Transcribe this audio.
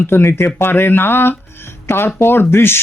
নিতে পারে না। তারপর দৃশ্য।